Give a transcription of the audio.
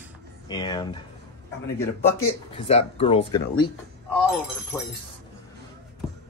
And I'm gonna get a bucket because that girl's gonna leak all over the place.